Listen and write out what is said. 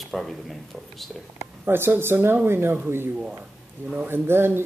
Probably the main focus there. All right, so now we know who you are, you know, and then